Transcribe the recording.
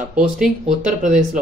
Posting உத்தரப்பிரதேசில்.